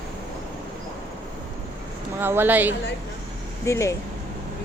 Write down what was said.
Mga walay dili.